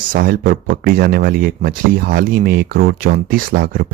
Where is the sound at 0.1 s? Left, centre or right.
Right.